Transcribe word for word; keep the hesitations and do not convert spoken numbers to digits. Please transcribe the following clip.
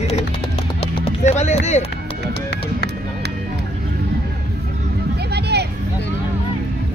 Saya balik ni.